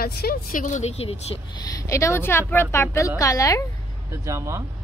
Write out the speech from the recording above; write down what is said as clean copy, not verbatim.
আছে সেগুলো দেখিয়ে দিচ্ছি। এটা হচ্ছে আপনার পার্পল কালার, এটা জামা।